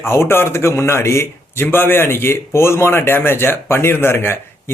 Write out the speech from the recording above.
Out ஆகிறதுக்கு முன்னாடி Zimbabwe அணிக்கு போதுமான டேமேஜை பண்ணியிருந்தாருங்க.